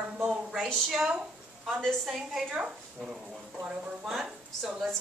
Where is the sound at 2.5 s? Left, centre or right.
Centre.